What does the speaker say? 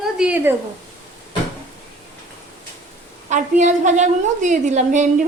দিয়ে দেবো। আর পেঁয়াজ ভাজাগুলো দিয়ে দিলাম, ভেন্ডি।